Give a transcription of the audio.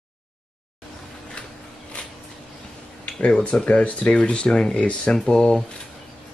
Hey, what's up guys? Today we're just doing a simple